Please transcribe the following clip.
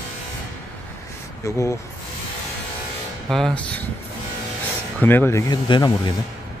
요거 금액을 얘기해도 되나 모르겠네.